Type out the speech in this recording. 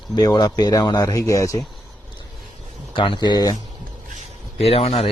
બે ઓળા પહેરાવાના રહી ગયા છે, કારણ કે પહેરાવાના.